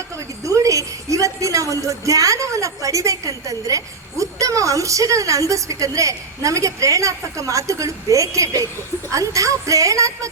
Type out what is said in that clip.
ದೂಡಿ ಇವತ್ತಿನ ಒಂದು ಜ್ಞಾನವನ್ನು ಪಡಿಬೇಕಂತಂದ್ರೆ, ಉತ್ತಮ ಅಂಶಗಳನ್ನು ಅನುಭವಿಸ್ಬೇಕಂದ್ರೆ ನಮಗೆ ಪ್ರೇರಣಾತ್ಮಕ ಮಾತುಗಳು ಬೇಕೇ ಬೇಕು. ಅಂತಹ ಪ್ರೇರಣಾತ್ಮಕ.